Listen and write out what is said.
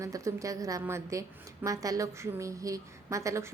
नंतर तुमच्या घरामध्ये माता लक्ष्मी.